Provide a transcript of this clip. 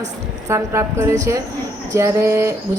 સ્થાન પ્રાપ્ત કરે છે, જ્યારે.